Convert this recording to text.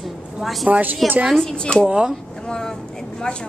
Washington. Washington. Yeah, Washington. Cool. And marching.